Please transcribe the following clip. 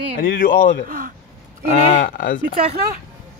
I need to do all of it. הנה, אז ניצחנו?